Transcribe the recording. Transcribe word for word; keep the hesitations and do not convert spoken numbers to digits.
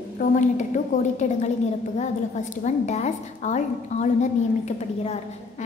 Roman letter two, கோடிட்ட இடங்களை நிரப்புக. அதில் first one, days all ஆளுநர் நியமிக்கப்படுகிறார்.